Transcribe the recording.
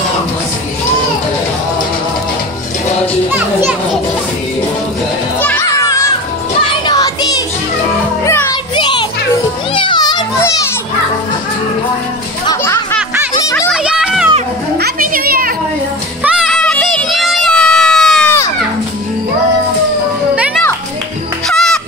Happy New Year! Happy New Year! Bruno!